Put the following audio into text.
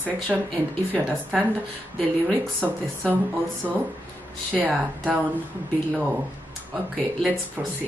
Section, and if you understand the lyrics of the song, also share down below. Okay, let's proceed.